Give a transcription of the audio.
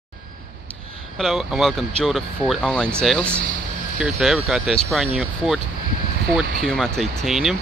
Hello and welcome to Jodrey Ford Online Sales. Here today we've got this brand new Ford Puma Titanium.